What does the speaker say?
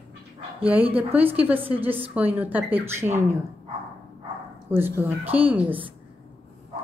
E aí, depois que você dispõe no tapetinho os bloquinhos,